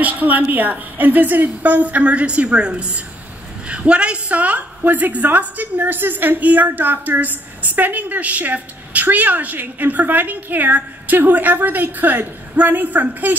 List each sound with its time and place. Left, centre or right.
0.0 s a woman's voice: right